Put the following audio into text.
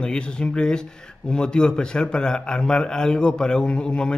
Y eso siempre es un motivo especial para armar algo para un momento.